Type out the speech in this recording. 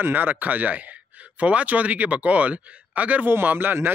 न रखा जाए। फवाद चौधरी के बकौल अगर वो मामला न